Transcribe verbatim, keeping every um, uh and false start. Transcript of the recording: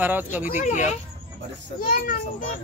महाराज का भी देखिए आप।